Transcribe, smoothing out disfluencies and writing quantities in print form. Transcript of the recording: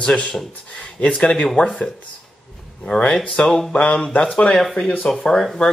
It's going to be worth it. All right, so that's what I have for you so far.